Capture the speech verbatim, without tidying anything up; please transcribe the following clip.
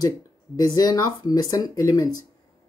Design of mason elements.